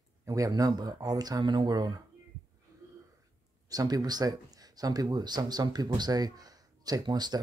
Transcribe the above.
And we have none but all the time in the world. Some people say, take one step.